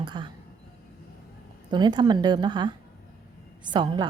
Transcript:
ค่ะ ตรงนี้ทำเหมือนเดิมนะคะ2หลัก